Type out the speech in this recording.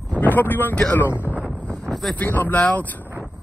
We probably won't get along. They think I'm loud.